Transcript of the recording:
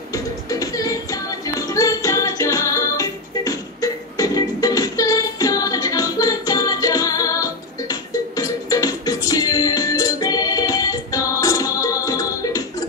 Let's all jump, let's all jump. Let's all jump, let's all jump to this song.